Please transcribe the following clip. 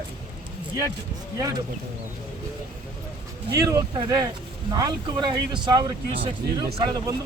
Gate 2 ನೀರು ಹೋಗ್ತಾ ಇದೆ. 4,500-5 ಸಾವಿರ ಕ್ಯೂಸೆಕ್ ನೀರು ಕಳೆದ ಒಂದು.